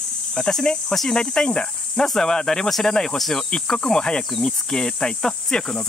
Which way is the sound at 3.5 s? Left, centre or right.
Left.